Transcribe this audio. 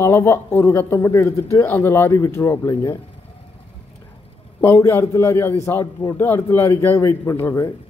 அளவாக ஒரு கத்தை மட்டும் எடுத்துகிட்டு அந்த லாரி விட்டுருவாப்பிள்ளைங்க. மறுபடியும் அடுத்த லாரி அதை சாப்பிட்டு போட்டு அடுத்த லாரிக்காக வெயிட் பண்ணுறது.